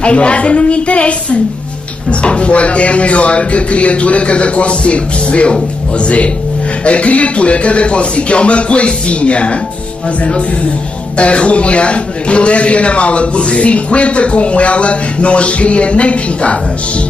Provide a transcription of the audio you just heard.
A idade não me interessa. Olha, é melhor que a criatura cada consigo, percebeu? Ó Zé. A criatura cada consigo, que é uma coisinha, Ó Zé, não se arrume-a e leve-a na mala, porque 50 como ela não as queria nem pintadas.